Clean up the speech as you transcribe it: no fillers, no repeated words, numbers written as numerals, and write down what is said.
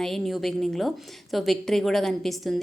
New బిగినింగ్లో. So victory కూడా కనిపిస్తుంది.